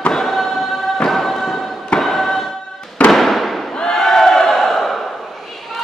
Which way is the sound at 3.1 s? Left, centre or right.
Centre.